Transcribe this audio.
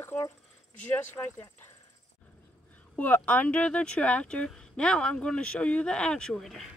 Just like that. We're under the tractor. Now I'm going to show you the actuator.